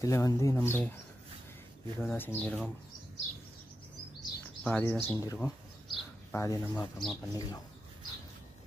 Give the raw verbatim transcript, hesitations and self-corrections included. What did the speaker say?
இதில் வந்து நம்ம இவ்வளோ தான் செஞ்சுருக்கோம், பாதி தான் செஞ்சுருக்கோம். பாதி நம்ம அப்புறமா பண்ணிக்கலாம்.